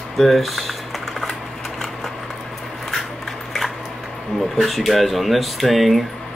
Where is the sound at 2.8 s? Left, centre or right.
Centre.